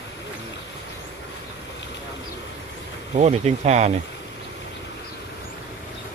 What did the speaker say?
โอ้นี่ชิงช้านี่